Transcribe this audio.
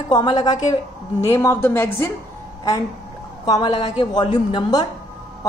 Comma लगा के name of the magazine and comma लगा के वॉल्यूम नंबर।